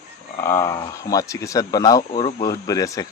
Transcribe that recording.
मच्छी के साथ बनाओ और बहुत बढ़िया से।